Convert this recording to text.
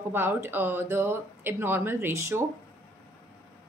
About the abnormal ratio.